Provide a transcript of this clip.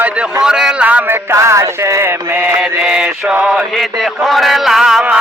করলাম কাশেমেরে শহীদ করলাম।